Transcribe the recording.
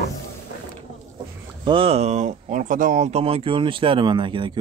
Ha, orqadan old tomon ko'rinishlari mana akalar.